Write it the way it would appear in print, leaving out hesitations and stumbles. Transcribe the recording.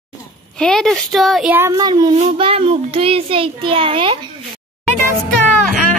হে দোস্ত, এয়া আমাৰ মুনুবা মুখ ধুই আছে এতিয়াহে। হে দোস্ত।